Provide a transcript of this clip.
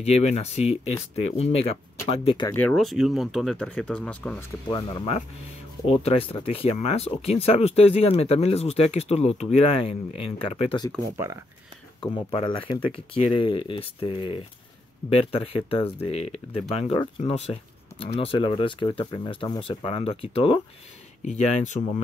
Lleven así un mega pack de Kageros y un montón de tarjetas más con las que puedan armar otra estrategia más. O quién sabe, ustedes díganme, también les gustaría que esto lo tuviera en carpeta, así como para la gente que quiere ver tarjetas de Vanguard. No sé, no sé, la verdad es que ahorita primero estamos separando aquí todo y ya en su momento.